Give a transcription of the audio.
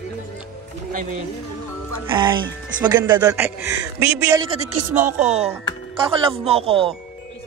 Hi, man. Ay, mas maganda doon. Ay, baby, halika, kiss mo ako. Kakalove mo ako.